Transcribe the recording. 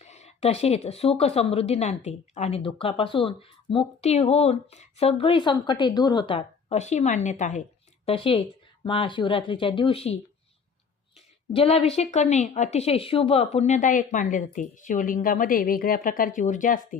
तसेच सुख समृद्धी नांदते आणि दुःखापासून मुक्ती होऊन सगळी संकटे दूर होतात अशी मान्यता आहे. तसेच महाशिवरात्रीच्या दिवशी जलाभिषेक करणे अतिशय शुभ पुण्यदायक मानले जाते. शिवलिंगामध्ये वेगळ्या प्रकारची ऊर्जा असते.